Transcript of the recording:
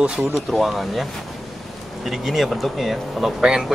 Sudut ruangannya. Jadi gini ya bentuknya ya. Kalau pengen.